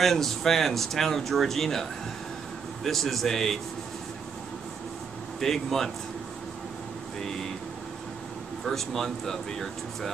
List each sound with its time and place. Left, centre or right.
0.0 s speech: centre
5.4 s speech: centre
8.6 s speech: centre